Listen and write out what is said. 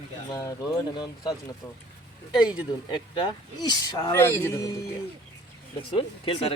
না রোন, আমি চালছি না তো। এই যে দেখুন একটা। ইস। এই যে দেখুন দুইটা। দেখছুন খেলতে।